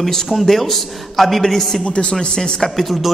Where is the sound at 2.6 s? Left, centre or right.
Centre.